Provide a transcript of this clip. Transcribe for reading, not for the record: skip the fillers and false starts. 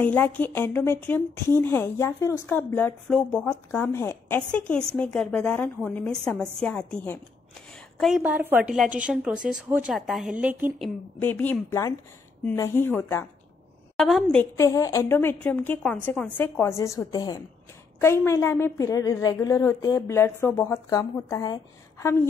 महिला की एंडोमेट्रियम थीन है या फिर उसका ब्लड फ्लो बहुत कम है, ऐसे केस में गर्भधारण होने में समस्या आती है। कई बार फर्टिलाइजेशन प्रोसेस हो जाता है लेकिन बेबी इम्प्लांट नहीं होता। अब हम देखते हैं एंडोमेट्रियम के कौन से कौन से कॉजेज होते हैं। कई महिला में पीरियड इरेगुलर होते हैं, ब्लड फ्लो बहुत कम होता है। हम।